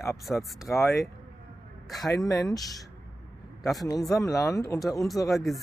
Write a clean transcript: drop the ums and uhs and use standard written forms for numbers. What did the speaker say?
Absatz 3. Kein Mensch darf in unserem Land unter unserer